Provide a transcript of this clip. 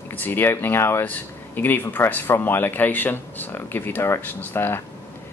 You can see the opening hours. You can even press from my location, so it'll give you directions there.